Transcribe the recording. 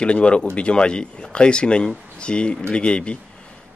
Ci lañ war a ubbi jumaa ji, xëy si nañ ci liggéey bi.